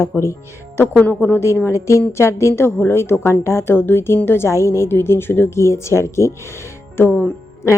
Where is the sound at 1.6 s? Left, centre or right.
Left.